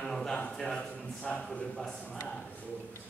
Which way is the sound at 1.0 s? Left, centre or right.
Centre.